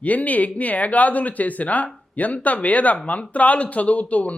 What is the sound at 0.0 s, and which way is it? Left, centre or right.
Speech, left.